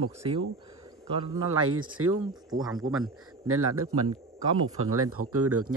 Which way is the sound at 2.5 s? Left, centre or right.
Centre.